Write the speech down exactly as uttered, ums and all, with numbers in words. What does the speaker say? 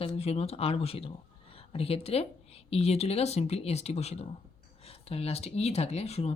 থাকলে শুধুমাত্র আর বসিয়ে দেবো। আর এক্ষেত্রে ই যেহেতু লেখা, সিম্পল এসটি বসিয়ে দেবো। তাহলে লাস্টে ই থাকলে শুধুমাত্র।